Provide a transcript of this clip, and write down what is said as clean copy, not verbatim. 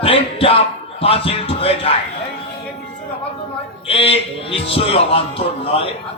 ব্রেনটা পাজেলড হয়ে যায়। এ নিশ্চয়ই অবান্তর নয়।